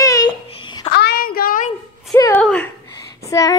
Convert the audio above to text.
I am going to, sorry.